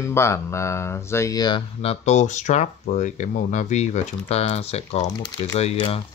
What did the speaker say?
Phiên bản là dây NATO strap với cái màu navy và chúng ta sẽ có một cái dây.